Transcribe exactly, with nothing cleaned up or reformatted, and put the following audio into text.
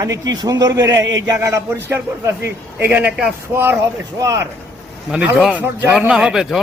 আমি কি সুন্দর করে এই জায়গাটা পরিষ্কার করতেছি। এখানে একটা শোয়ার হবে, শোয়ার মানে ঝর্ণা হবে।